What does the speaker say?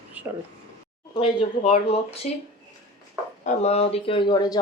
চলো, এই যে ঘর মুছছি, আর মা ওদিকে ওই ঘরে।